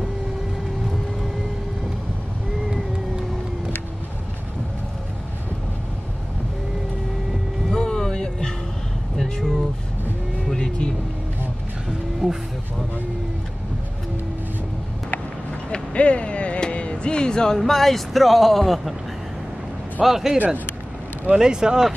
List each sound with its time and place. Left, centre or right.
7.7 s a sound: left
9.1 s vehicle: centre
10.5 s vehicle: left
12.2 s vehicle: centre
15.9 s a sound: left
16.7 s music: left
17.6 s speech: centre
20.0 s speech: centre
21.4 s speech: right